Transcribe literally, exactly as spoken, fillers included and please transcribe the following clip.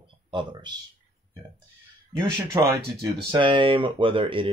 others. Okay. You should try to do the same, whether it